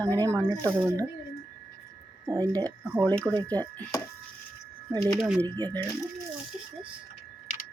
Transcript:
അങ്ങനെ മണ്ണിട്ടത് കൊണ്ട് അതിന്റെ ഹോളിൽ കൂടെയൊക്കെ വെളിയിൽ വന്നിരിക്കുക കിഴങ്ങ്. What is this?